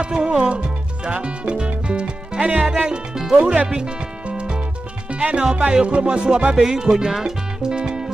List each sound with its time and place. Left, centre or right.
0.0 s music: right
2.6 s speech: centre
3.3 s speech: right
3.6 s music: centre
6.5 s speech: centre